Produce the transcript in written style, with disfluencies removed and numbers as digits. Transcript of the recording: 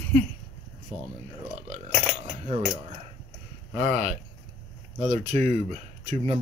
Falling in there a lot better now. Here we are. All right, another tube. Tube number.